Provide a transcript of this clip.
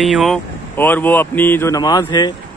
नहीं हो और वो अपनी जो नमाज है।